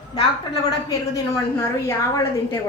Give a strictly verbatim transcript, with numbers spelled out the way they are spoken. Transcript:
డాక్టర్లు కూడా పెరుగు తినమంటున్నారు. ఈ ఆవాళ్ళు తింటే.